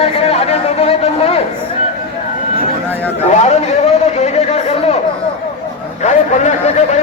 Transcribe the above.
आदेश देतो तम। वारण घेतो तो जय जयकार करलो। काही 50% बाई।